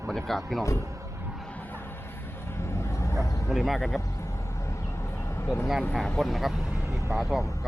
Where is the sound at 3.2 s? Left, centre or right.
Left.